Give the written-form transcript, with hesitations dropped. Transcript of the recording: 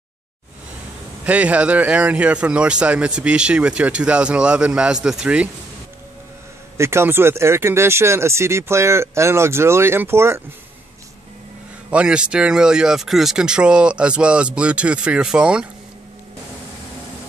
Hey Heather, Aaron here from Northside Mitsubishi with your 2011 Mazda 3. It comes with air condition, a CD player, and an auxiliary import. On your steering wheel you have cruise control as well as Bluetooth for your phone.